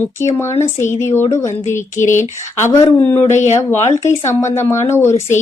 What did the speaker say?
முக்கியமான செய்தியோடு வந்திருக்கிறேன். அவர் உன்னுடைய வாழ்க்கை சம்பந்தமான ஒரு